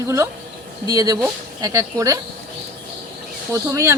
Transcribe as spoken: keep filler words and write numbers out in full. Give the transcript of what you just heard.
এগুলো দিয়ে দেব এক এক করে। প্রথমেই আমি।